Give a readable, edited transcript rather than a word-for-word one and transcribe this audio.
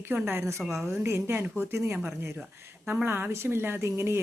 എനിക്കുണ്ടായിരുന്ന സ്വഭാവം. അതുകൊണ്ട് എന്റെ അനുഭവത്തിൽ നിന്ന് ഞാൻ പറഞ്ഞു തരുക. നമ്മൾ ആവശ്യമില്ലാതെ ഇങ്ങനെ.